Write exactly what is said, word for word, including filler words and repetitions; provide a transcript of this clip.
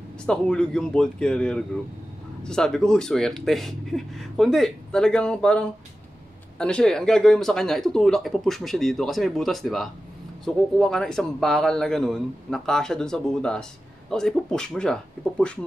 Tapos nahulog yung bolt carrier group. So sabi ko, uy, swerte. Kundi, talagang parang, ano siya eh, ang gagawin mo sa kanya, itutulak, ipupush mo siya dito kasi may butas, di ba? So kukuha ka ng isang bakal na ganun, na kasya dun sa butas, tapos ipupush mo siya. Ipupush mo.